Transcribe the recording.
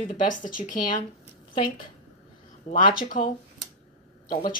The best that you can. Think logical. Don't let